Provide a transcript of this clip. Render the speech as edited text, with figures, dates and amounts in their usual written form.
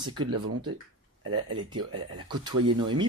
C'est que de la volonté. Elle a côtoyé Noémie.